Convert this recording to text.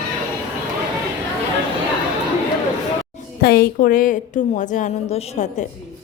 তাই এই করে একটু মজা আনন্দের সাথে।